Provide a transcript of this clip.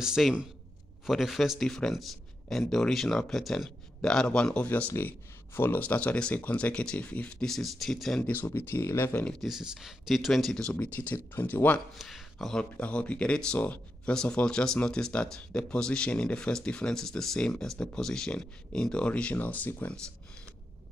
Same for the first difference and the original pattern. The other one obviously follows. That's why they say consecutive. If this is T10, this will be T11. If this is T20, this will be T21. I hope you get it. So first of all, just notice that the position in the first difference is the same as the position in the original sequence.